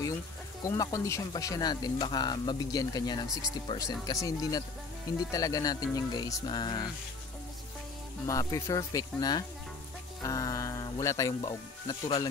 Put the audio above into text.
Yung kung makondisyon pa siya natin, baka mabigyan kanya ng 60% kasi hindi talaga natin yan guys ma-perfect na wala tayong baog. Natural lang.